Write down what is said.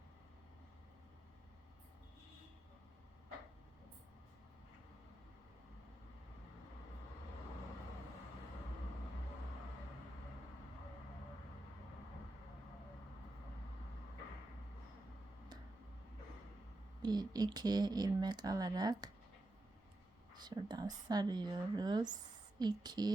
Bir, iki ilmek alarak şuradan sarıyoruz. 2.